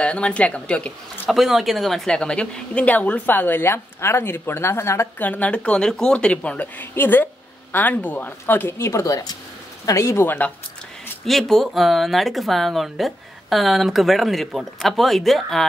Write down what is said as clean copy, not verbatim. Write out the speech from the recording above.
എന്ന് മനസ്സിലാക്കാൻ പറ്റും. ഓക്കെ, അപ്പോൾ ഇത് നോക്കിയാൽ നിങ്ങൾക്ക് മനസ്സിലാക്കാൻ പറ്റും, ഇതിന്റെ ആ ഉൾഭാഗമെല്ലാം അടഞ്ഞിരിപ്പുണ്ട്, നടുക്ക് വന്നൊരു കൂർത്തിരിപ്പുണ്ട്. ഇത് ആൺപൂവാണ്. ഓക്കെ, ഇനി ഇപ്പുറത്ത് വരാം. ഈ പൂ കണ്ടോ? ഈ പൂ നടുക്ക് ഭാഗം കൊണ്ട് നമുക്ക് വിടർന്നിരിപ്പുണ്ട്. അപ്പോൾ ഇത്